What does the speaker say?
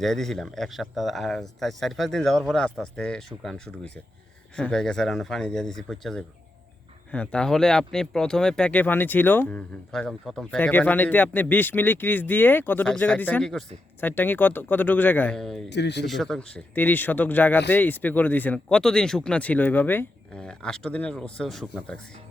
ভিজাই দিছিলাম এক সপ্তাহ, আর 4-5 দিন যাওয়ার পরে আস্তে আস্তে শুকান শুরু হয়েছে, শুকাই গেছে। আর আমি পানি দিয়ে দিছি, পচা যাবো। হ্যাঁ, তাহলে আপনি প্রথমে প্যাকে পানি ছিল, হুম হুম প্রথম প্যাকে পানিতে আপনি 20 মিলি ক্রিজ দিয়ে কতটুকু জায়গা দিয়েছেন? করছি। 4 ট্যাঙ্কি কতটুকু জায়গায়? 30 শতাংশে। 30 শতক জায়গাতে স্প্রে করে দিয়েছেন। কতদিন শুকনা ছিল এভাবে? 8 দিনের হচ্ছে শুকনা রাখছি।